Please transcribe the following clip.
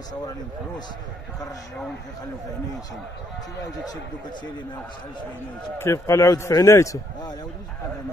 نصور عليهم فلوس وكنرجعوهم كنخليهم في عنايتهم. شي العود تشدو كتسالي معاهم كتخليش في عنايتهم. كيبقى العود في عنايته. العود كيبقى في.